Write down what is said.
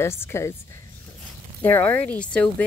This because they're already so big.